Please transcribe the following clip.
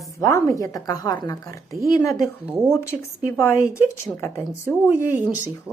З вами є така гарна картина, де хлопчик співає, дівчинка танцює, інший хлопчик.